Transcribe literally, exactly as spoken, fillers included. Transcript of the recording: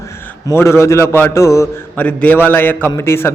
మూడు రోజుల పాటు మరి దేవాలయ కమిటీ సభ్యులు.